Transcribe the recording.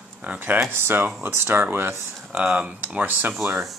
Okay, so let's start with a more simpler